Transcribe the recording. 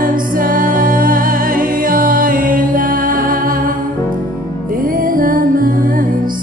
Ja elää elämänsä.